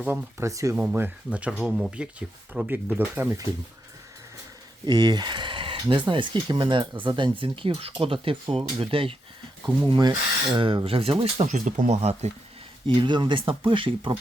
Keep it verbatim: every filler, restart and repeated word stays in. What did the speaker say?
Вам працюємо ми на черговому об'єкті. Про об'єкт буде окремий фільм. І не знаю, скільки мене за день дзвінків, шкода типу людей, кому ми е, вже взялись там щось допомагати. І людина десь напише і про.